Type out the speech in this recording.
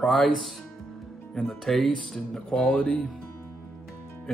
Price and the taste and the quality.